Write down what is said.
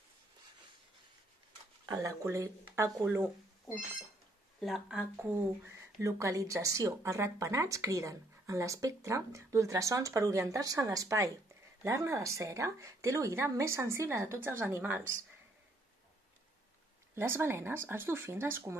La ecolocalització. Els ratpenats criden en l'espectre d'ultrasons per orientar-se en l'espai. L'arna de cera té l'oïda més sensible de tots els animals. Les balenes, els dofins es comuniquen.